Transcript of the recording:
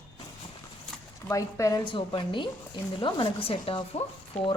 White pearl soap అండి. ఇందులో మనకు సెట్ ఆఫ్ 4.